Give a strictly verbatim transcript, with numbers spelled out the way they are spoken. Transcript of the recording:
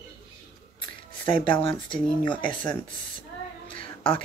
Stay balanced and in your essence.